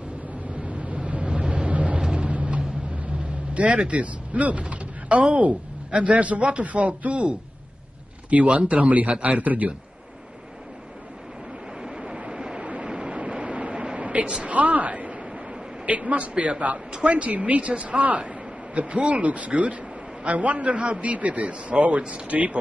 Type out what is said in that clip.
There it is. Look. Oh, and there's a waterfall too. Iwan telah melihat air terjun. It's high. It must be about 20 meters high. The pool looks good. I wonder how deep it is. Oh, it's deep.